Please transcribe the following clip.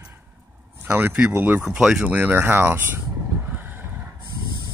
How many people live complacently in their house?